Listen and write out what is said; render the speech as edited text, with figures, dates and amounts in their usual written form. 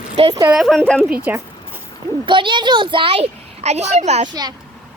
To jest telefon tam picia. Go nie rzucaj! A dzisiaj masz.